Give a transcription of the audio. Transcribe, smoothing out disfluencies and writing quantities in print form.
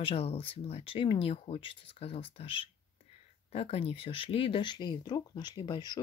Пожаловался младший. И мне хочется, сказал старший. Так они все шли и дошли, и вдруг нашли большую.